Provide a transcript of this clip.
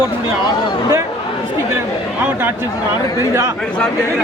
கோர்ட்டுடைய ஆர்டரை விட டிஸ்ட்ரிக்ட் மாவட்ட ஆட்சியர் ஆர்டர் பெரிதா?